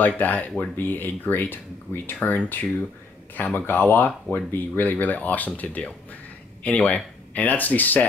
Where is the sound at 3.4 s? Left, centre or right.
Left.